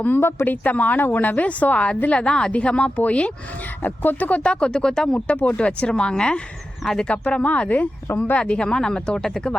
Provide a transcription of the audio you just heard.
ரொம்ப பிடித்தமான உணவு. ஸோ அதில் தான் அதிகமாக போய் கொத்து கொத்தா கொத்து கொத்தா முட்டை போட்டு வச்சுருவாங்க. அதுக்கப்புறமா அது ரொம்ப அதிகமாக நம்ம தோட்டத்துக்கு.